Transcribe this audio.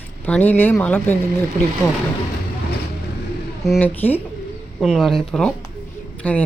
பனியிலே மழை பெஞ்சிருந்தா எப்படி இருக்கும் அப்போ. இன்றைக்கி ஒன்று வரைய போகிறோம். அது.